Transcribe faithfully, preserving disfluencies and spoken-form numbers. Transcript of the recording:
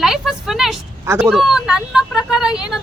Life is finished. ಆಗ್ಬೋದು. ಇದು ನನ್ನ ಪ್ರಕಾರ ಏನಂತ.